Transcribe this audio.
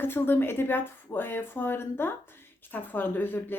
Katıldığım edebiyat fuarında, kitap fuarında özür dilerim.